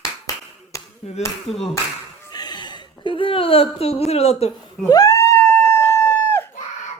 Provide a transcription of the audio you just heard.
그대로 뜨거. 그대로 놔둬, 그대로 놔둬.